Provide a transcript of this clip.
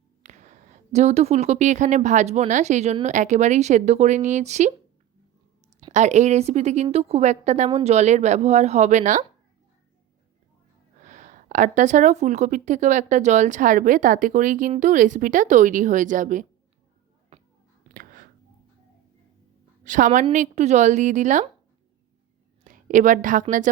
যেহেতু ফুলকপি এখানে ভাজবো না, সেই জন্য একেবারেই সেদ্ধ করে নিয়েছি। আর এই রেসিপিতে কিন্তু খুব একটা তেমন জলের ব্যবহার হবে না। আর তাছাড়াও ফুলকপির থেকেও একটা জল ছাড়বে, তাতে করেই কিন্তু রেসিপিটা তৈরি হয়ে যাবে। সামান্য একটু জল দিয়ে দিলাম। এবার ঢাকনা।